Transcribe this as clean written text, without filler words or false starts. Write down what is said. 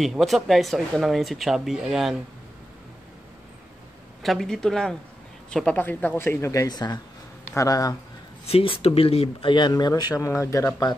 What's up, guys? So ito na ngayon si Chubby. Ayan. Chubby, dito lang. So papakita ko sa inyo, guys, ha. Para see is to believe. Ayan, meron siya mga garapat.